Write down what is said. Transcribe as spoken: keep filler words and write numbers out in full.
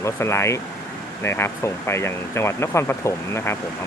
รถสไลด์ นะครับ ส่งไปยังจังหวัดนครปฐมนะครับผม